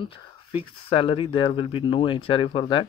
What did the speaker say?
Fixed salary, there will be no HRA for that.